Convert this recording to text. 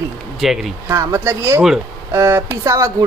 Jaggery, हाँ, मतलब ये गुड़, पिसा हुआ गुड़।